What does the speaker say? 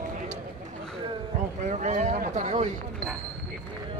Vamos, Pedro, que llegamos tarde hoy.